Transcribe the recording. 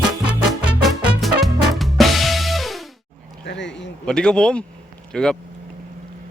สวัสดีครับผมเจอกับ